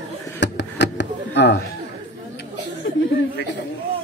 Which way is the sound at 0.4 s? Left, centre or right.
Left.